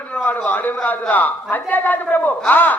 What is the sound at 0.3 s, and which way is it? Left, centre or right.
A man's voice, left.